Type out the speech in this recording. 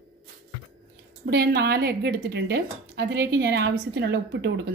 ഇവിടെ ഞാൻ 4 എഗ്ഗ് എടുത്തിട്ടുണ്ട്. അതിലേക്ക് ഞാൻ ആവശ്യത്തിനുള്ള ഉപ്പിട്ട് കൊടുക്കുന്നു.